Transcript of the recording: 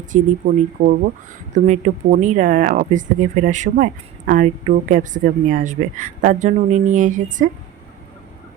Chilli পনির করব, তুমি একটু পনির আর অফিস থেকে ফেরার সময় আর একটু ক্যাপসিকাম নিয়ে আসবে। তার জন্য উনি নিয়ে এসেছে।